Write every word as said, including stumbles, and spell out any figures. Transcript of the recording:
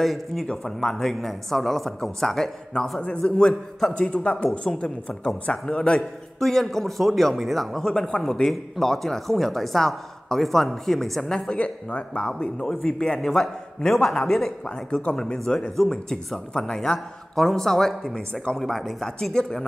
Đây như kiểu phần màn hình này, sau đó là phần cổng sạc ấy, nó vẫn sẽ giữ nguyên, thậm chí chúng ta bổ sung thêm một phần cổng sạc nữa ở đây. Tuy nhiên có một số điều mình thấy rằng nó hơi băn khoăn một tí, đó chính là không hiểu tại sao ở cái phần khi mình xem Netflix ấy, nó báo bị lỗi vê pê en như vậy. Nếu bạn nào biết ấy, bạn hãy cứ comment bên dưới để giúp mình chỉnh sửa cái phần này nhá. Còn hôm sau ấy thì mình sẽ có một cái bài đánh giá chi tiết về em.